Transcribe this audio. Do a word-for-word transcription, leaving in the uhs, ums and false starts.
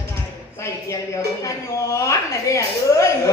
ใส่เพียงเดียวเท่านั้น กันย้อนน่ะเด้เอ้ย